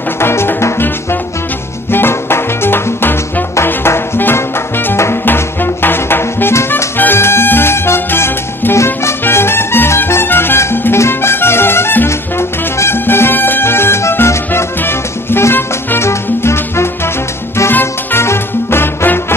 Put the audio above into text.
(no speech)